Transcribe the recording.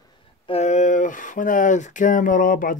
هنا الكاميرا بعد.